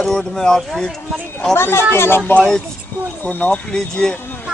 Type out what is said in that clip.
Road में 8 feet, आप इसको लंबाई को नाप लीजिए।